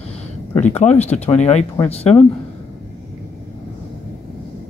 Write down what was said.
Pretty close to 28.7.